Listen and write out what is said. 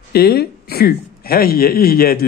I Q، ها هي I هي هاد.